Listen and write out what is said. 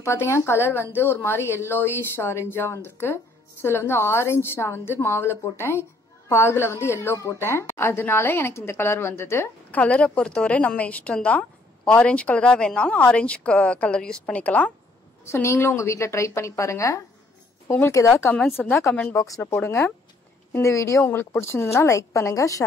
பார்த்தீங்கன்னா கலர் வந்து ஒரு மாதிரி எல்லோயிஷ் ஆரஞ்சாக வந்திருக்கு. ஸோ இதில் வந்து ஆரஞ்சு நான் வந்து மாவில் போட்டேன், பாகுல வந்து எல்லோ போட்டேன். அதனால எனக்கு இந்த கலர் வந்தது. கலரை பொறுத்தவரை நம்ம இஷ்டம்தான். ஆரஞ்சு கலராக வேணாலும் orange colour use பண்ணிக்கலாம். ஸோ நீங்களும் உங்கள் வீட்டில் ட்ரை பண்ணி பாருங்கள். உங்களுக்கு ஏதாவது கமெண்ட்ஸ் இருந்தால் கமெண்ட் பாக்ஸில் போடுங்க. இந்த வீடியோ உங்களுக்கு பிடிச்சிருந்ததுன்னா லைக் பண்ணுங்கள், ஷேர்.